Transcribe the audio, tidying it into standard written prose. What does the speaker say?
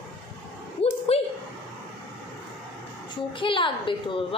We we, চোখে লাগবে তো বাবা।